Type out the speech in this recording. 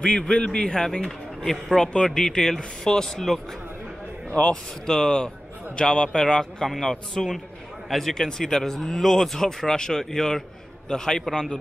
We will be having a proper detailed first look of the Jawa Perak coming out soon. As you can see, there is loads of rush here. The hype around the